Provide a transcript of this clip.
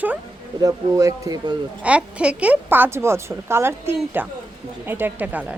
এটা আপু 1 থেকে 5 বছর। 1 থেকে 5 বছর। কালার তিনটা। এটা একটা কালার।